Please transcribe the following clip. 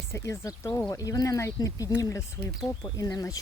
Із-за того, і вони навіть не піднімлять свою попу і не.